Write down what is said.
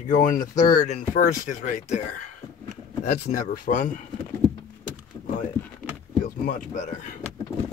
You go into third and first is right there. That's never fun. Oh yeah, feels much better.